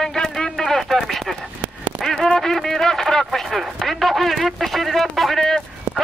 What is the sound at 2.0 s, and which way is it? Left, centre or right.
Run, centre.